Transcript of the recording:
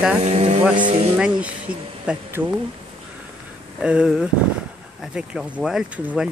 De voir ces magnifiques bateaux avec leurs voiles, toutes voiles.